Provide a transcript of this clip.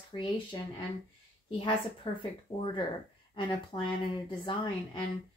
creation, and he has a perfect order and a plan and a design. And